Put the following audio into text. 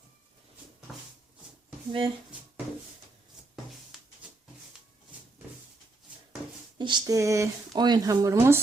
Ve işte oyun hamurumuz.